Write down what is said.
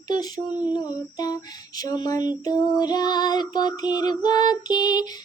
শূন্যতা, সমান্তরাল পথের বাঁকে।